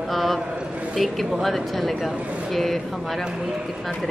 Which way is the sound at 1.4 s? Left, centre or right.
Centre.